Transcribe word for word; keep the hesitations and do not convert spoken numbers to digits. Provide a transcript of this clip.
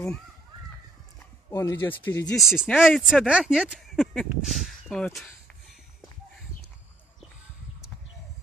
Он идёт впереди, стесняется, да? Нет? Вот.